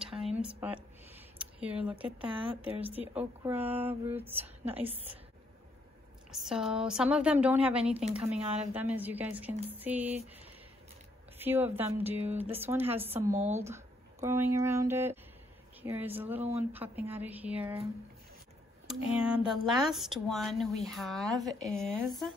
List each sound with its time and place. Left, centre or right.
0.0 s a sound: centre
0.4 s a sound: centre
1.4 s speech: centre
6.3 s speech: centre
11.3 s speech: centre
18.9 s speech: centre